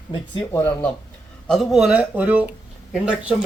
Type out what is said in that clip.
Mixie ഒരെണ്ണം. അതുപോലെ ഒരു ഇൻഡക്ഷൻ.